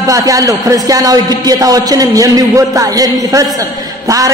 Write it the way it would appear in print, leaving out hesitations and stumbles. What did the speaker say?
አባት ያለው፣ ክርስቲያናዊ ግዴታዎችንም የሚወጣ የሚፈጽም።